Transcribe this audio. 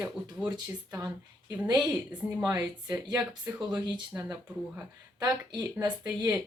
У творчий стан, і в неї знімається як психологічна напруга, так і настає.